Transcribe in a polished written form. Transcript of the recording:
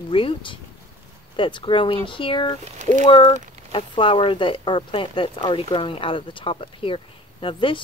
Root that's growing here, or a flower that, or a plant that's already growing out of the top up here. Now this